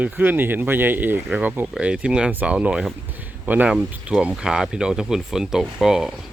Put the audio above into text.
คืนนี่เห็นพ่อใหญ่เอกแล้วก็พวกไอ้ทีมงานสาวหน่อยครับ ว่าน้ำท่วมขาพี่น้องทั้งพุ่นฝนตกก็